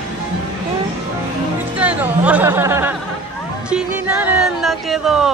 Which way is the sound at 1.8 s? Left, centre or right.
Centre.